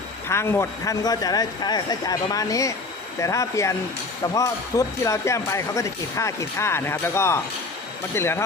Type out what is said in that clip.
พังหมดท่านก็จะได้ค่าใช้จ่ายประมาณนี้ แต่ถ้าเปลี่ยนเฉพาะชุดที่เราแจ้งไปเขาก็จะขีดค่าขีดค่านะครับ แล้วก็ มันจะเหลือเท่า